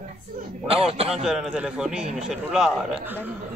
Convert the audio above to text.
Una volta non c'erano telefonini, cellulare.